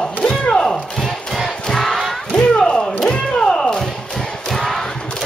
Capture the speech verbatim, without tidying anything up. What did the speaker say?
Hero! Hero! Hero!